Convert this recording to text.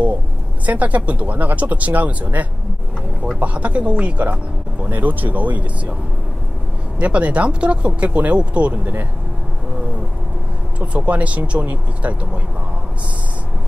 センターキャップのとこはなんかちょっと違うんですよね。こうやっぱ畑が多いから、こうね、路中が多いですよ。で、やっぱね、ダンプトラックとか結構ね、多く通るんでね、ちょっとそこはね、慎重に行きたいと思います。